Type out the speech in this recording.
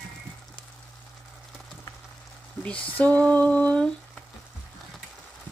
Bisol.